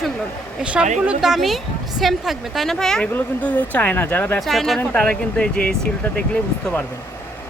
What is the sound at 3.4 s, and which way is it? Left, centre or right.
Speech, left.